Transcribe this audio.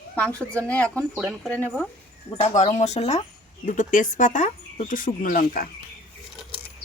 মাংসের জন্য এখন ফোড়ন করে নেব গোটা গরম মশলা, দুটো তেজপাতা, দুটো শুকনো লঙ্কা।